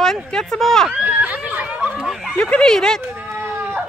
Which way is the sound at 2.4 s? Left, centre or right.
Centre.